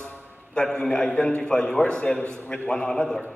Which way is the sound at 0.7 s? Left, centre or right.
Centre.